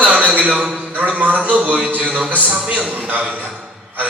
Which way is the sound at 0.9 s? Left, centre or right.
Right.